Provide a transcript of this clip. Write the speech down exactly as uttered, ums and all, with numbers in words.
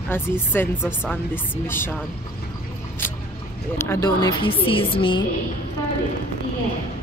as he sends us on this mission. I don't know if he sees me.